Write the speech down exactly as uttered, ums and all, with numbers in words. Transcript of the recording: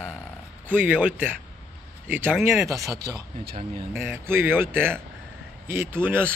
구입해 올 때, 이 작년에 다 샀죠. 네, 작년. 예, 구입해 올 때 이 두 녀석.